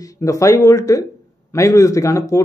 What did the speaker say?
இங்கே 5 volt micro யூஎஸ்பிக்கான board.